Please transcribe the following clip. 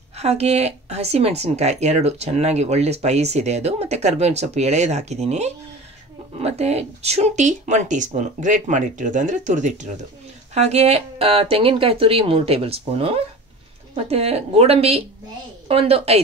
ಹಾಗೆ ಹಸಿಮೆಣಸಿನ್ಕಾಯಿ 2 ಚೆನ್ನಾಗಿ ಒಳ್ಳೆ ಸ್ಪೈಸ್ ಇದೆ ಅದು. ಮತ್ತು ಕರ್ಬೇವಿನ ಸೊಪ್ಪು ಎಳೆದು ಹಾಕಿದ್ದೀನಿ. ಮತ್ತು ಶುಂಠಿ 1 tea spoon great ಮಾಡಿಟ್ಟಿರೋದು, ಅಂದರೆ ತುರಿದಿಟ್ಟಿರೋದು. ಹಾಗೆ ತೆಂಗಿನಕಾಯಿ ತುರಿ 3 ಟೇಬಲ್ ಸ್ಪೂನು, ಮತ್ತು ಗೋಡಂಬಿ ಒಂದು 5.